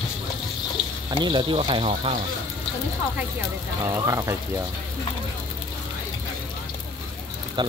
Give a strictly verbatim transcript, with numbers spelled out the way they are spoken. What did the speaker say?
อันนี้เหรอที่ว่าไข่ห่อข้าวอ่ะ ตัวนี้ห่อไข่เจียวเลยจ้ะ อ๋อข้าวไข่เจียว